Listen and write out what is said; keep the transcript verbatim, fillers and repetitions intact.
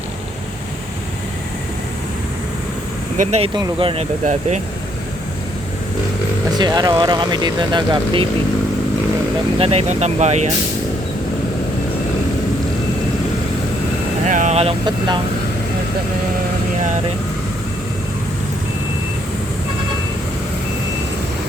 Ang ganda itong lugar na ito dati. Kasi araw-araw kami dito nag-update eh. Maganda itong tambayan. Ay, nakakalungkot lang. Ito na yung nangyari.